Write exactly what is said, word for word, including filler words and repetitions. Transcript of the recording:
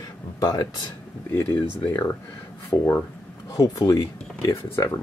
but it is there for hopefully if it's ever